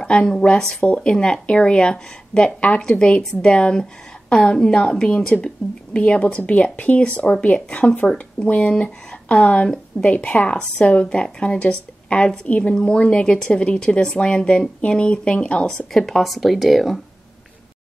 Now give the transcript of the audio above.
Unrestful in that area that activates them not being to be able to be at peace or be at comfort when they pass. So that kind of just adds even more negativity to this land than anything else could possibly do.